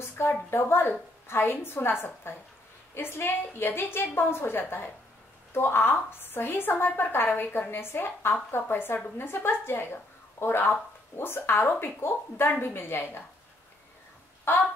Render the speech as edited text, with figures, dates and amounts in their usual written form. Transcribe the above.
उसका double fine सुना सकता है। इसलिए यदि चेक बाउंस हो जाता है तो आप सही समय पर कार्रवाई करने से आपका पैसा डूबने से बच जाएगा और आप उस आरोपी को दंड भी मिल जाएगा। अब।